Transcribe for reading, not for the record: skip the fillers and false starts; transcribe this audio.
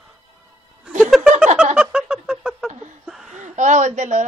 Ahora voltealo.